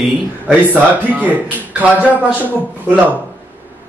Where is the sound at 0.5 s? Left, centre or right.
Centre.